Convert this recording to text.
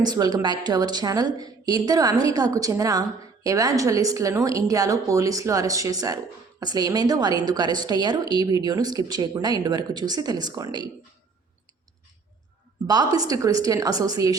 Welcome back to our channel. ఇద్దరు అమెరికాకు చెందిన ఎవాంజలిస్టులను ఇండియాలో పోలీసులు అరెస్ట్ చేశారు. అసలు ఏమైందో, వారు ఎందుకు అరెస్ట్ అయ్యారు, ఈ వీడియోను స్కిప్ చేయకుండా ఎండ్ వరకు చూసి తెలుసుకోండి. Baptist Christian association.